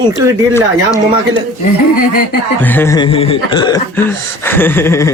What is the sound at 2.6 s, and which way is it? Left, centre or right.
Speech, centre.